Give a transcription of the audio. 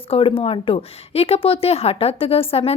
చేసుకోవడము అంటూ. ఇకపోతే హఠాత్తుగా సమంత.